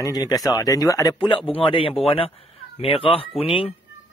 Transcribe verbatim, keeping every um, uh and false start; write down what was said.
Ini jenis biasa. Dan juga ada pula bunga dia yang berwarna merah, kuning.